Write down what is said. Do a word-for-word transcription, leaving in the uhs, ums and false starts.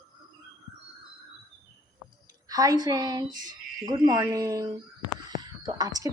Hi friends, good morning. তো আজকে।